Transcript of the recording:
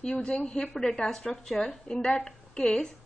using heap data structure, in that case